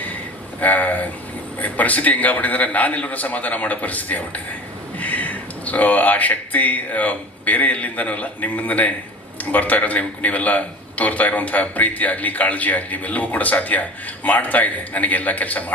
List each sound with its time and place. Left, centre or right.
0.6 s a man's voice: left